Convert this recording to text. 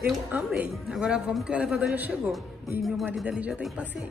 Eu amei. Agora vamos que o elevador já chegou. E meu marido ali já tá impaciente.